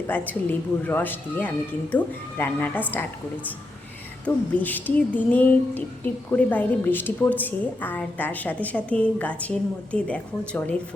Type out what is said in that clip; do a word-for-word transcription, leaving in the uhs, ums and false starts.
পাচ্ছ লেবুর রস দিয়ে আমি কিন্তু রান্নাটা স্টার্ট করেছি। তো বৃষ্টির দিনে টিপ টিপ করে বাইরে বৃষ্টি পড়ছে, আর তার সাথে সাথে গাছের মধ্যে দেখো জলের।